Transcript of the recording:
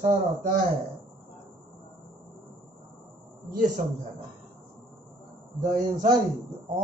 रहता है, ये समझाना है। The answer is.